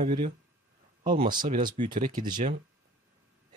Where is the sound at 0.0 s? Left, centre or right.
Right.